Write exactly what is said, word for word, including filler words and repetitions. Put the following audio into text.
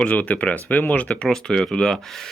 Використовувати прес. Ви можете просто його туди.